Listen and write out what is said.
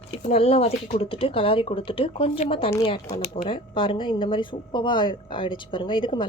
இப்போ நல்லா வதக்கி கொடுத்துட்டு கலாரி கொடுத்துட்டு கொஞ்சமாக தண்ணி ஆட் பண்ண போகிறேன். பாருங்கள், இந்த மாதிரி சூப்பராக ஆகிடுச்சு பாருங்கள். இதுக்கு மேலே.